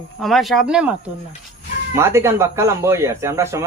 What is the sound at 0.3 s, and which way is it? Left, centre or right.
Speech, centre.